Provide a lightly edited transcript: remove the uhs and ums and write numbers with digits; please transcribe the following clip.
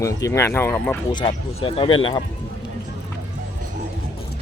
เมืองทีมงานเฮาครับมาปูสัตว์ปูเสือตะเวนแล้วครับ